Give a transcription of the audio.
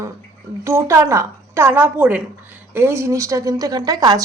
দোটানা, টানাপোড়েন, এই জিনিসটা কিন্তু এখানটায় কাজ।